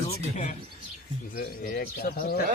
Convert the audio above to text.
ये।